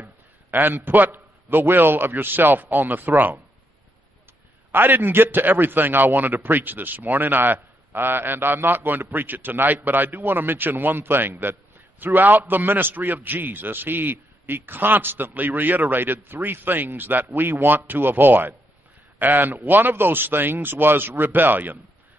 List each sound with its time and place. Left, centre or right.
0.0 s a man's voice: right
4.7 s a man's voice: right